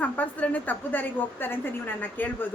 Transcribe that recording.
ಸಂಪಾದಿಸಿದ್ರೇ ತಪ್ಪು ದಾರಿಗೆ ಹೋಗ್ತಾರೆ ಅಂತ ನೀವು ನನ್ನ ಕೇಳ್ಬೋದು.